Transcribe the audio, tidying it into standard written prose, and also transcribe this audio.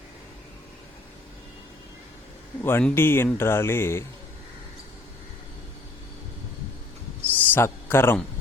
வண்டி என்றாலே சக்கரம்.